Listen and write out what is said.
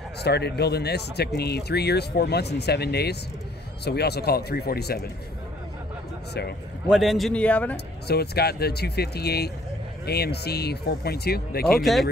Started building this. It took me 3 years, 4 months, and 7 days. So we also call it 347. So what engine do you have in it? So it's got the 258 AMC 4.2 that came in the